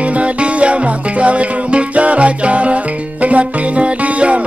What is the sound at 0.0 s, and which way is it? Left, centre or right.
Music, right.